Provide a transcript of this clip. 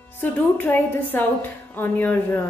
So do try this out on your